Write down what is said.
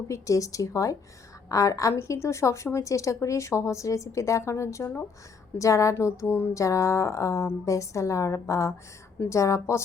খুবই টেস্টি হয়। আর আমি কিন্তু সবসময় চেষ্টা করি সহজ রেসিপি দেখানোর জন্য। যারা নতুন, যারা ব্যাচেলার বা যারা।